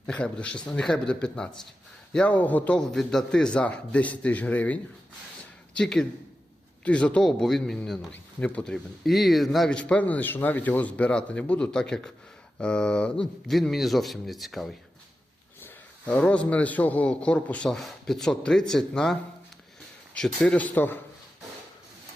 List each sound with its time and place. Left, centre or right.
0.0 s a man's voice: centre
2.7 s a man's voice: centre
9.0 s speech: centre
9.6 s a man's voice: centre
13.5 s speech: centre
16.0 s a man's voice: centre
20.1 s a man's voice: centre